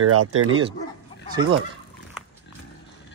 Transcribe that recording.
Out there, and he is, see, look.